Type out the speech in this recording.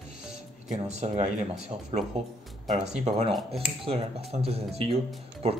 Y que no salga ahí demasiado flojo. Algo así, pues bueno, es un tutorial bastante sencillo.